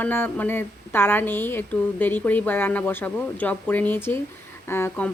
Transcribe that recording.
মানে তাড়া নেই, একটু দেরি করেই রান্না বসাবো। জব করে নিয়েছি। কম।